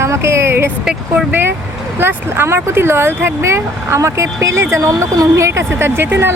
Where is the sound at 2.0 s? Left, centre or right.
Right.